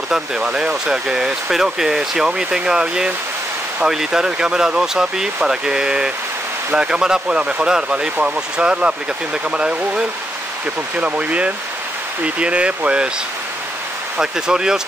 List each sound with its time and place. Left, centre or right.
0.4 s speech: centre
14.2 s speech: centre